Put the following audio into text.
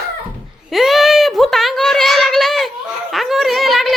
ए भूत अंगावर यायला लागलंय, अंगावर यायला लागलंय.